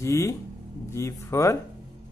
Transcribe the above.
G, G for.